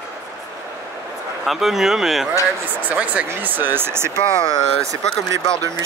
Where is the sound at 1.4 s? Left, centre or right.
Centre.